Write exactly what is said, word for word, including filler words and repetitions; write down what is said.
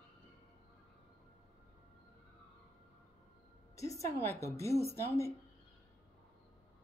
This sounds like abuse, don't it?